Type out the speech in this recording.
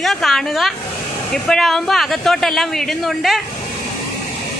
കാണുക. ഇപ്പോഴാവുമ്പോൾ അകത്തോട്ടെല്ലാം വിടുന്നുണ്ട്.